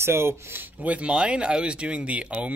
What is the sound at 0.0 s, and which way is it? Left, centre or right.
Speech, right.